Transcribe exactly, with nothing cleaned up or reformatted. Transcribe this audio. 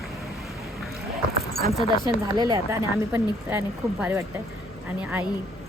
आमचं दर्शन झालेलं आहे आता आणि आम्ही पण निघतोय आणि खूप भारी वाटतंय. आणि आई.